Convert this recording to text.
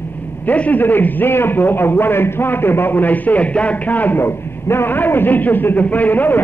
This is an example of what I'm talking about when I say a dark cosmos. Now, I was interested to find another